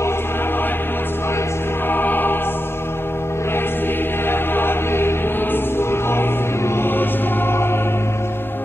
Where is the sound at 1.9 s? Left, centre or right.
Left.